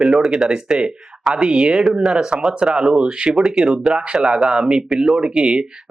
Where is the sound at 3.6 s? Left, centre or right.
Centre.